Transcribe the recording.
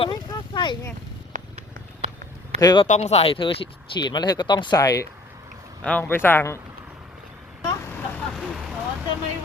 ไม่ก็ใส่ไง เธอก็ต้องใส่ เธอฉีดมาแล้วเธอก็ต้องใส่ เอาไปสั่ง อ๋อจะไม่